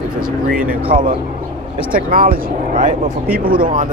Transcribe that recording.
If it's green in color, it's technology, right? But for people who don't